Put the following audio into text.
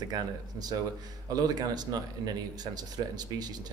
The gannet. And so, although the gannet's not in any sense a threatened species in